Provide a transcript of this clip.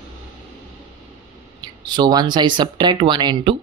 So once I subtract 1 and 2,